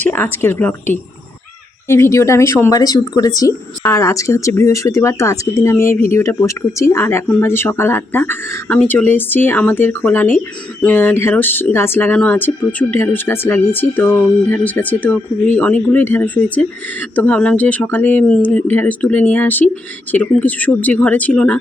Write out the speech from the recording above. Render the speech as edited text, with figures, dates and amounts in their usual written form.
আজকের ব্লগটি। এই ভিডিওটা আমি সোমবারে শ্যুট করেছি, আর আজকে হচ্ছে বৃহস্পতিবার। তো আজকের দিন আমি এই ভিডিওটা পোস্ট করছি। আর এখন বাজে সকাল 8টা। আমি চলে এসেছি আমাদের খোলানে। ঢেঁড়স গাছ লাগানো আছে, প্রচুর ঢেঁড়স গাছ লাগিয়েছি। তো ঢেঁড়স গাছে তো খুবই অনেকগুলোই ঢেঁড়স হয়েছে। তো ভাবলাম যে সকালে ঢেঁড়স তুলে নিয়ে আসি। সেরকম কিছু সবজি ঘরে ছিল না।